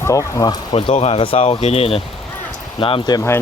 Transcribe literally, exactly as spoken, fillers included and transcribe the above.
ตกเนาะฝนตกหากระเซ้ากี้นี่นี่ น้ำเต็มให้